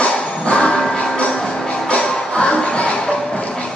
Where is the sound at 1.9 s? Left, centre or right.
Left.